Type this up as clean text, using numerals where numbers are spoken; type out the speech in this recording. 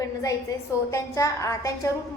जायचं आहे. सो त्यांच्या त्यांच्या रूट.